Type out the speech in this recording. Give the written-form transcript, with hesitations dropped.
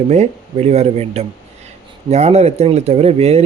வெளிவர வேண்டும். ஞான ரத்தினங்களை தவிர வேறு.